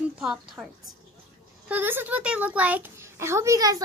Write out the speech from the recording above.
Pop-Tarts. So this is what they look like. I hope you guys